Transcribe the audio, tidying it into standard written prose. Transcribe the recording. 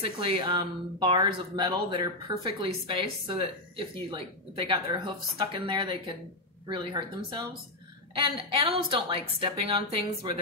Basically bars of metal that are perfectly spaced so that if they got their hoof stuck in there, they could really hurt themselves. And animals don't like stepping on things where